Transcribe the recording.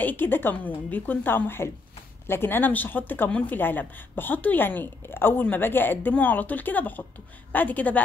كده كمون، بيكون طعمه حلو. لكن أنا مش هحط كمون في العلب، بحطه يعني أول ما باجي أقدمه على طول كده بحطه. بعد كده بقى.